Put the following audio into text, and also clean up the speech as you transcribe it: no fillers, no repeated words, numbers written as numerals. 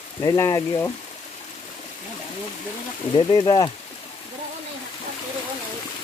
Dahil lang agi oh. Dili ra.